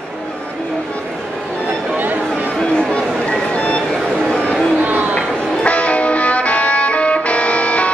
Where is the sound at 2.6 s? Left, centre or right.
Centre.